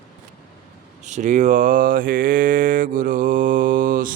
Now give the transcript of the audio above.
Sri Waheguru.